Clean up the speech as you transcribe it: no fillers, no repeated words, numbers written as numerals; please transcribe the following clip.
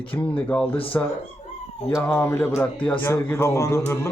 Kiminle kaldıysa ya hamile bıraktı ya sevgili oldu.